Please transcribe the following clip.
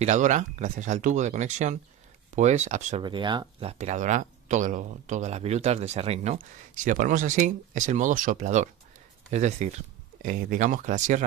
Aspiradora, gracias al tubo de conexión, pues absorbería la aspiradora todas las virutas de serrín, ¿no? Si lo ponemos así, es el modo soplador. Es decir, digamos que la sierra